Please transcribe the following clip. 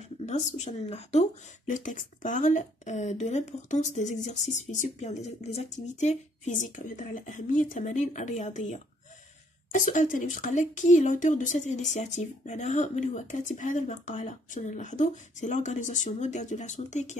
النص واش نلاحظوا؟ Le texte parle de l'importance des exercices physiques, bien des activités physiques. يهضر على أهمية التمارين الرياضية. السؤال الثاني واش قال لك؟ Qui est l'auteur de cette initiative؟ معناها من هو كاتب هذا المقالة؟ واش نلاحظوا؟ C'est l'Organisation mondiale de la santé qui.